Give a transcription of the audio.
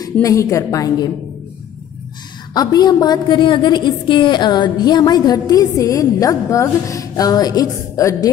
नहीं कर पाएंगे। अभी हम बात करें अगर इसके, ये हमारी धरती से लगभग 1.5